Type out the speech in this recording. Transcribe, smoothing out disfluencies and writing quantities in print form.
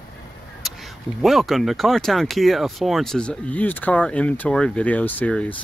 Welcome to Cartown Kia of Florence's used car inventory video series.